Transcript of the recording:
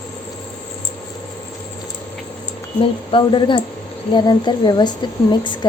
Milk powder घातल्यानंतर व्यवस्थित mix.